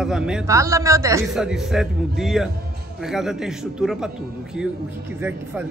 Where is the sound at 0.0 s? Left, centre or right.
Centre.